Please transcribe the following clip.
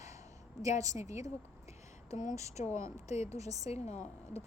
Вдячний відгук, тому що ти дуже сильно.